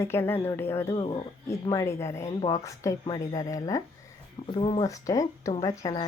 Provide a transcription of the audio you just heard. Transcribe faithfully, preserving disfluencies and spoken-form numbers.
ಅದಕ್ಕೆಲ್ಲ ನೋಡಿ ಅವರು ಇದು ಮಾಡಿದ್ದಾರೆ, ಏನು ಬಾಕ್ಸ್ ಟೈಪ್ ಮಾಡಿದ್ದಾರೆ ಎಲ್ಲ. ರೂಮು ಅಷ್ಟೇ ತುಂಬ ಚೆನ್ನಾಗಿ.